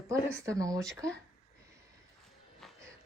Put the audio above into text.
Перестановочка.